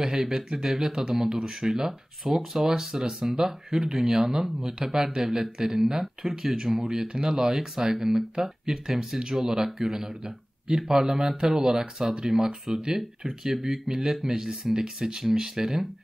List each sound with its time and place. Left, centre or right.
0.0 s speech: centre